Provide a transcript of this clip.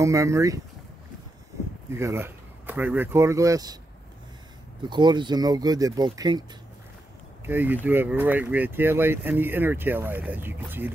No memory. You got a right rear quarter glass. The quarters are no good, they're both kinked. Okay, you do have a right rear taillight and the inner taillight. As you can see,